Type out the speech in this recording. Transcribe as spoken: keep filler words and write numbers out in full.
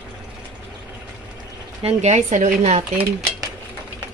Yan guys, haluin natin.